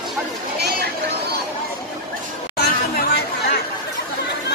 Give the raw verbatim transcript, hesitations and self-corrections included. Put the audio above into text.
ตอนขึ้นไปไหว้พระ